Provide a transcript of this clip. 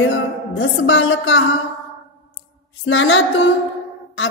10 બાલકાઃ સ્નાનાતુમ.